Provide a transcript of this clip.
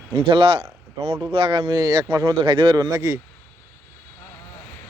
ইনশাল্লাহ টমেটো তো আগামী এক মাসের মধ্যে খাইতে পারবেন নাকি?